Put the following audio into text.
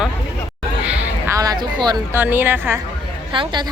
เอาล่ะทุกคนตอนนี้นะคะ ทั้งจะ